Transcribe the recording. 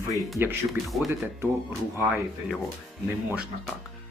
Ви, якщо підходите, то ругаєте його. Не можна так.